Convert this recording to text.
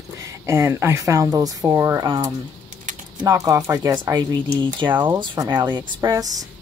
And I found those four knockoff, I guess, IBD gels from AliExpress.